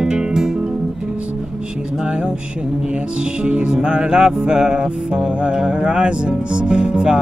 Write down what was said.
'Cause she's my ocean, yes, she's my lover, for her horizons far.